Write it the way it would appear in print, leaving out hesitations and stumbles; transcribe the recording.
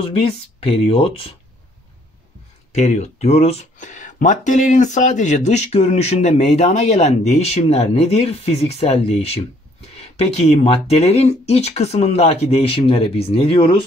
Biz? Periyot. Periyot diyoruz. Maddelerin sadece dış görünüşünde meydana gelen değişimler nedir? Fiziksel değişim. Peki maddelerin iç kısmındaki değişimlere biz ne diyoruz?